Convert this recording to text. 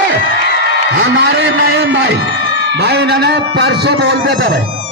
हमारे नईम भाई इन्होंने परसों बोल दिया था भाई।